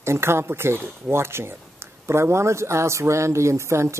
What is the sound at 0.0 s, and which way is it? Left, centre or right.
A man's voice, right.